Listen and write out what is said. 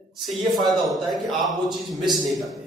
से ये फायदा होता है कि आप वो चीज मिस नहीं करते।